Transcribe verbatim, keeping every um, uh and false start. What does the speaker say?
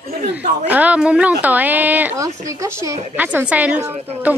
Ờ, mồm lòng tỏi. À, sẵn sàng.